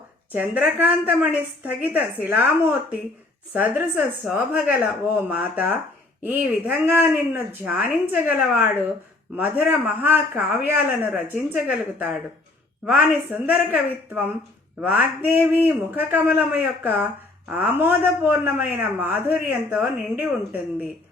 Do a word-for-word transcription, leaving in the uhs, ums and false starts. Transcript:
చంద్రకాంతమణి స్థగిత శిలామూర్తి సదృశ శోభగల ఓ మాత, ఈ విధంగా నిన్ను ధ్యానించగలవాడు మధుర మహాకావ్యాలను రచించగలుగుతాడు. వాని సుందర కవిత్వం వాగ్దేవి ముఖకమలము యొక్క ఆమోదపూర్ణమైన మాధుర్యంతో నిండి ఉంటుంది.